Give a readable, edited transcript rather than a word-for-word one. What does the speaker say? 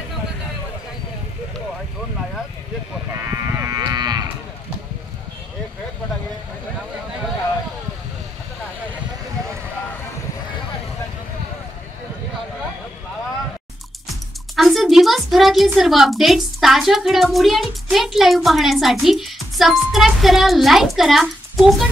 आमचे दिवसभरातले सर्व अपडेट्स, ताज्या घडामोडी आणि थेट लाईव्ह पाहण्यासाठी सबस्क्राईब करा, लाईक करा कोकण.